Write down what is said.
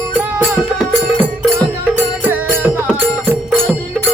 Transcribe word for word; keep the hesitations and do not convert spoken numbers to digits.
उडाला, पाण्यात गेला. अजून.